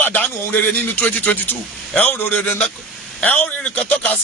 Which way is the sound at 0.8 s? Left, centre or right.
Left.